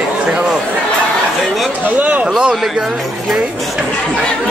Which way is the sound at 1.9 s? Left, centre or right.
Right.